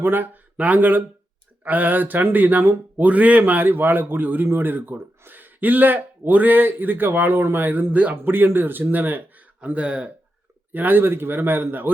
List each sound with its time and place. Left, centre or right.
0.0 s speech: right
9.6 s speech: right
10.7 s speech: right